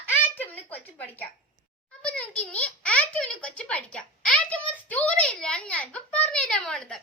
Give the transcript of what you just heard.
ആറ്റമിനെ കുറിച്ച് പഠിക്കാം. അപ്പൊ നിങ്ങൾക്ക് ഇനി ആറ്റമിനെ കുറിച്ച് പഠിക്കാം. ആറ്റം ഒരു സ്റ്റോറിയിലാണ് ഞാനിപ്പോ പറഞ്ഞു തരാൻ പോണത്.